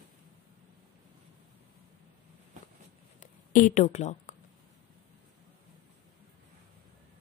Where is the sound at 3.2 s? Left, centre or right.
Left.